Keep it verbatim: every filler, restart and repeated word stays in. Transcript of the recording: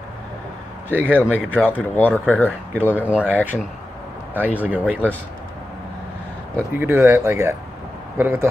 Jig head will make it drop through the water quicker, get a little bit more action. I usually go weightless. But you can do that like that. But with the